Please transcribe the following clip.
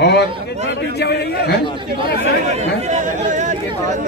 और हैं?